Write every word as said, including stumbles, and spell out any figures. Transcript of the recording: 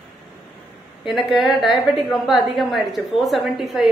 எனக்கு டயபெட்டிக் ரொம்ப அதிகமாயிடுச்சு, four seventy five.